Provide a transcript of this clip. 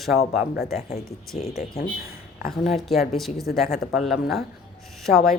সব আমরা দেখাই দিচ্ছি। এই দেখেন, এখন আর কি আর বেশি কিছু দেখাতে পারলাম না। সবাই।